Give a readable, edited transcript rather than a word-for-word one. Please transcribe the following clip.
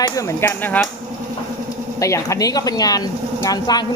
ด้วยเหมือนกันนะครับ แต่อย่างคันนี้ก็เป็นงานสร้างขึ้น